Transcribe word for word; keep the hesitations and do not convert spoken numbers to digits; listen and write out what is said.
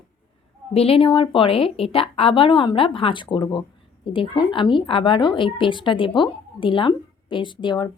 বেলে নেওয়ার পরে এটা আবারও আমরা ভাঁজ করব। দেখুন, আমি আবারও এই পেস্টটা দেব, দিলাম। পেস্ট দেওয়ার।